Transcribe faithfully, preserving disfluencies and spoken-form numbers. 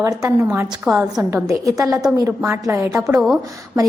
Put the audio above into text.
ప్రవర్తనను మార్చుకోవాల్సి ఉంటుంది. ఇతరులతో మీరు మాట్లాడేటప్పుడు మరి.